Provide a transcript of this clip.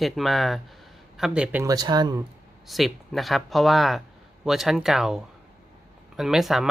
7 มา อัปเดตเป็นเวอร์ชัน10 นะครับ เพราะว่าเวอร์ชันเก่า มันไม่สามารถ